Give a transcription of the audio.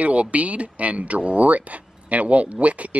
It will bead and drip, and it won't wick